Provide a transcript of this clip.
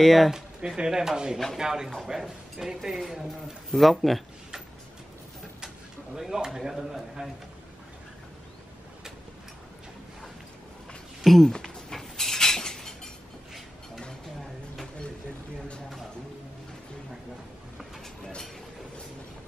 Cái khế này mà nghỉ ngọn cao thì hỏng bét. Cái gốc này. Cái ngọn thành ra đâm lại hay.